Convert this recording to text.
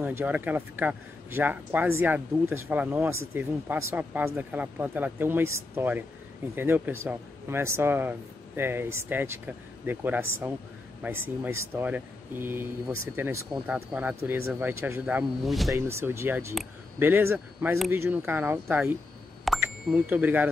A hora que ela ficar já quase adulta, você fala, nossa, teve um passo a passo daquela planta, ela tem uma história, entendeu, pessoal? Não é só estética, decoração, mas sim uma história, e você tendo esse contato com a natureza vai te ajudar muito aí no seu dia a dia, beleza? Mais um vídeo no canal, tá aí. Muito obrigado.